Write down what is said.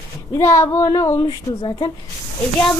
Bir daha abone olmuştun zaten. Ece.